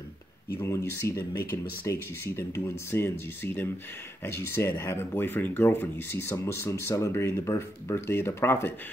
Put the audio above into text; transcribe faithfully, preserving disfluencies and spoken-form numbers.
Even when you see them making mistakes, you see them doing sins, you see them, as you said, having boyfriend and girlfriend, you see some Muslims celebrating the birth, birthday of the Prophet.